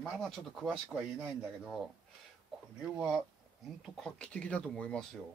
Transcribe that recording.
まだちょっと詳しくは言えないんだけど、これは本当画期的だと思いますよ。